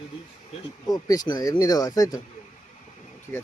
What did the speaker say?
ও paste নয়, এমনি দেওয়া আছে, তাই তো? ঠিক আছে।